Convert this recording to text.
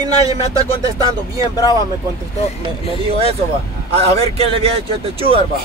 Nadie me está contestando. Bien brava me contestó, me dijo eso, va. A ver qué le había hecho este sugar, va.